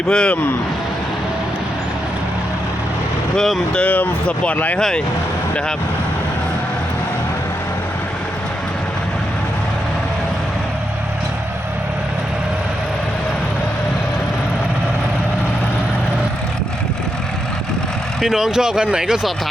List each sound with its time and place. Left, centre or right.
0.1 s speech: centre
3.3 s speech: centre
4.8 s speech: centre
18.2 s speech: centre